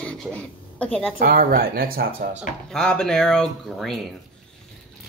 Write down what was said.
Okay, that's all right. Next hot sauce. Okay. Habanero green.